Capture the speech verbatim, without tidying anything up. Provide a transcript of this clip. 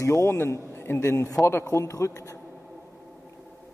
In den Vordergrund rückt.